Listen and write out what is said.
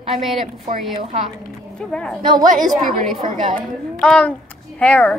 I made it before you, huh? Too bad. No, what is puberty for a guy? Hair.